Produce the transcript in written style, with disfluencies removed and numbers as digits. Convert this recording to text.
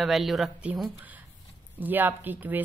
Value रखती हूँ। ये आपकी।